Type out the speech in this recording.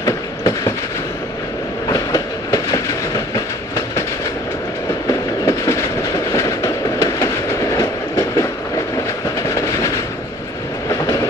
(no speech)